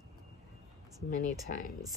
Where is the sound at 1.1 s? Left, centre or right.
Left.